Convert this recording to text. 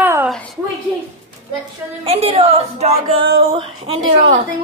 Wait, Jake. Let's show them. End it off, doggo. End it off.